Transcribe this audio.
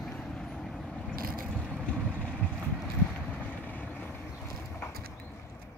(no speech)